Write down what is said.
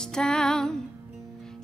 Town.